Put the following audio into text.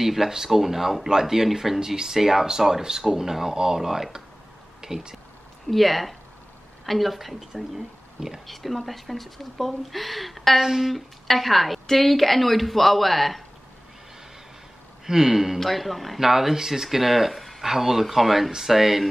You've left school now, like the only friends you see outside of school now are like Katie. Yeah. And you love Katie, don't you? Yeah. She's been my best friend since I was born. Okay. Do you get annoyed with what I wear? Don't lie. Now this is gonna have all the comments saying